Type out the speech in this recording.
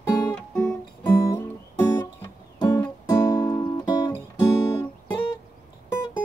(no speech)